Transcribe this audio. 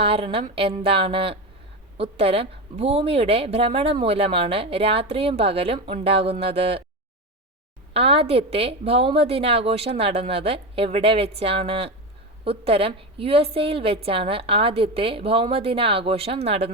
കാരണം എന്താണ്? ഉത്തരം: ഭൂമിയുടെ ഭ്രമണം മൂലമാണ് രാത്രിയും പകലും ഉണ്ടാകുന്നത്. ആദ്യത്തെ ഭൗമദിനാഘോഷം നടന്നത് എവിടെ വെച്ചാണ്? ഉത്തരം: USAയിൽ വെച്ചാണ് ആദ്യത്തെ ഭൗമദിന ആഘോഷം നടന്നത്.